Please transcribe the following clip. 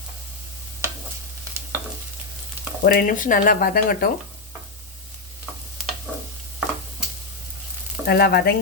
ஒரு 2 நிமிஷம் நல்லா வதங்கட்டும். நல்லா வதங்கி.